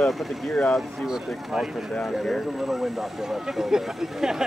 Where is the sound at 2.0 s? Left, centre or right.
Centre.